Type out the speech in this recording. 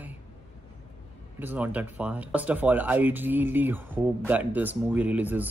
It is not that far. First of all, I really hope that this movie releases.